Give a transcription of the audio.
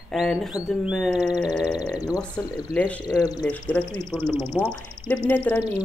نخدم نوصل بلاش بلاش، gratuit pour le moment. البنات راني.